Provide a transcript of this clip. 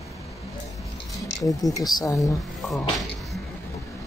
Okay, dito sa anak ko.